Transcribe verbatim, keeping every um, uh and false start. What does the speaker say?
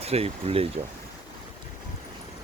트레일블레이저.